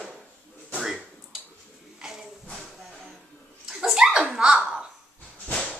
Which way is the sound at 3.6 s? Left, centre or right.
Centre.